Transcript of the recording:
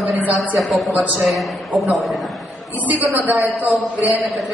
Organizacija Popovače je obnovljena. I sigurno da je to vrijeme kad